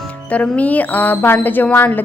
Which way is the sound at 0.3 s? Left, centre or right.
Left.